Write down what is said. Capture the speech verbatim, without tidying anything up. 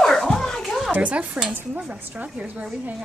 Oh my god! There's our friends from the restaurant. Here's where we hang out.